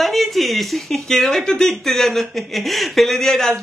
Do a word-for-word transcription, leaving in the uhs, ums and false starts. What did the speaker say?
বানিয়েছিস, কিরকম একটু দেখতে জানো, ফেলে দিয়ে।